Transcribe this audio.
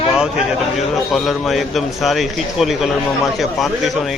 ભાવ છે, જે તમે જોશો કલરમાં એકદમ સારી ખિસકોલી કલરમાં માલ છે, 3500.